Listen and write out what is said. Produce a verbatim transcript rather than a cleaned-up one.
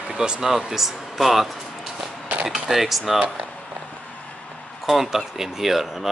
Because now this part, it takes now contact in here, and.